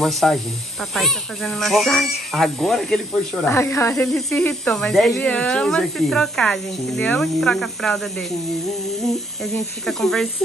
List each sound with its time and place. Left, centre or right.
0.0 s speech: centre